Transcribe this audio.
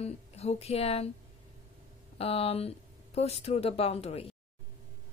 Who can push through the boundary.